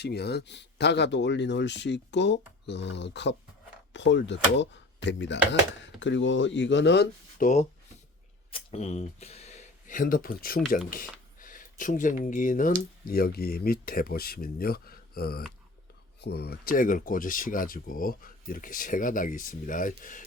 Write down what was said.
보시면 다가도 올려놓을 수 있고 컵 홀더도 됩니다. 그리고 이거는 또 핸드폰 충전기. 충전기는 여기 밑에 보시면요. 잭을 꽂으시 가지고 이렇게 세 가닥이 있습니다.